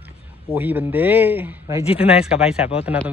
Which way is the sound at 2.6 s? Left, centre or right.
Left.